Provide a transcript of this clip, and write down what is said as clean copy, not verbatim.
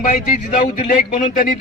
माहिती जिजाऊची लेख म्हणून त्यांनी.